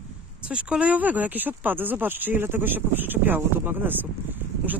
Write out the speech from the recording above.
Coś kolejowego, jakieś odpady. Zobaczcie, ile tego się poprzyczepiało do magnesu. Muszę.